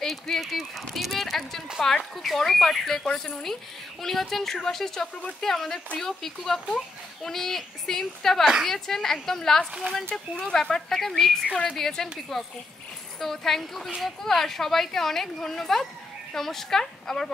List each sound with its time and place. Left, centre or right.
0.0 s a woman's voice: centre
11.4 s speech: left
11.7 s a woman's voice: centre